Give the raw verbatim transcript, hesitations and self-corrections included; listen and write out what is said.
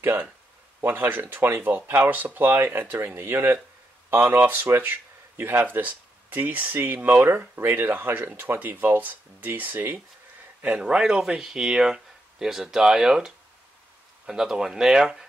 Gun. one hundred twenty volt power supply entering the unit, on-off switch. You have this D C motor rated a hundred twenty volts D C, and right over here there's a diode, another one there.